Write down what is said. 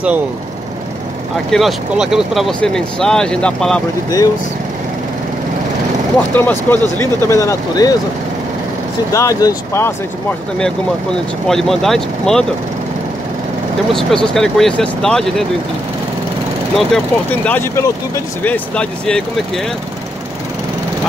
Aqui nós colocamos para você mensagem da palavra de Deus. Mostramos as coisas lindas também da natureza. Cidades a gente passa, a gente mostra também alguma quando a gente pode mandar, a gente manda. Tem muitas pessoas que querem conhecer a cidade, né? Não tem oportunidade, e pelo YouTube eles veem a cidadezinha aí como é que é.